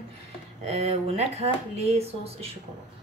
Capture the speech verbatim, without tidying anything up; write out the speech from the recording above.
ونكهة لصوص الشوكولاتة.